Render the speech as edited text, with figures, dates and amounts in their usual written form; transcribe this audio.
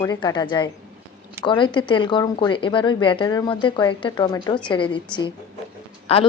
করে কাটা যায়। কড়াইতে তেল গরম করে এবার ওই ব্যাটারের মধ্যে কয়েকটা টমেটো ছেড়ে দিচ্ছি। আলু।